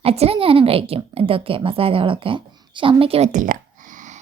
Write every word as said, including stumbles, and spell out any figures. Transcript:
അച്ഛനും ഞാനും കഴിക്കും ഇതൊക്കെ മസാലകളൊക്കെ, പക്ഷെ അമ്മയ്ക്ക് പറ്റില്ല.